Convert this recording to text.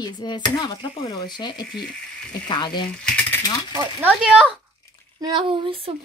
Se no va troppo veloce e cade, no? Oh, no, Dio! Non avevo messo.